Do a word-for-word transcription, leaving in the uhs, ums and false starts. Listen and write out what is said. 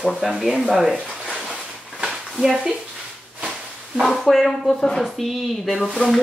Portan bien, va a ver. Y así. No fueron cosas así del otro mundo.